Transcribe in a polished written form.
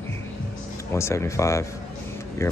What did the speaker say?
175. Your